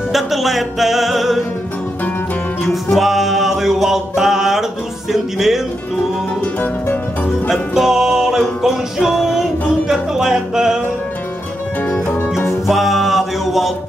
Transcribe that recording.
De atletas e o fado é o altar do sentimento. A bola é um conjunto de atletas e o fado é o altar.